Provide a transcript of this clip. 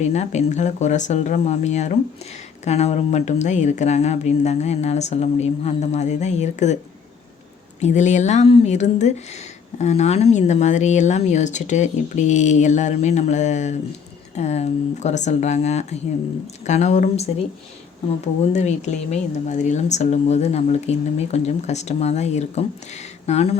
அப்படின்னா பெண்களை குறை சொல்கிற மாமியாரும் கணவரும் மட்டும்தான் இருக்கிறாங்க அப்படின்னு தாங்க என்னால் சொல்ல முடியும். அந்த மாதிரி தான் இருக்குது. இதில் எல்லாம் இருந்து நானும் இந்த மாதிரி எல்லாம் யோசிச்சுட்டு இப்படி எல்லாருமே நம்மளை குறை சொல்கிறாங்க. கணவரும் சரி, நம்ம புகுந்த வீட்லேயுமே இந்த மாதிரியெல்லாம் சொல்லும்போது நம்மளுக்கு இன்னுமே கொஞ்சம் கஷ்டமாக தான் இருக்கும். நானும்.